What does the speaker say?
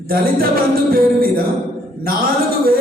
దళిత బంధు పేరు మీద 4,000.